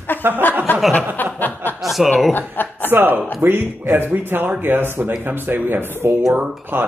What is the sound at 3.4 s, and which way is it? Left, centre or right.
A man's voice, right.